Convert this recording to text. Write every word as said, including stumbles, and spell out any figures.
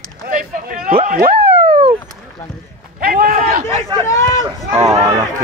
Woo! Oh, lucky.